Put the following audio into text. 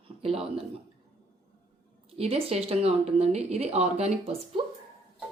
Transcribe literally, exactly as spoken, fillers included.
ఇలా ఉందన్నమాట. ఇదే శ్రేష్టంగా ఉంటుందండి. ఇది ఆర్గానిక్ పసుపు.